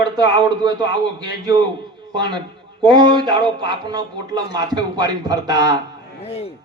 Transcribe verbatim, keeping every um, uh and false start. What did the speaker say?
તો આવડતું હોય તો આવો કહેજો, પણ કોઈ દાડો પાપનો પોટલો માથે ઉપાડીને ફરતા.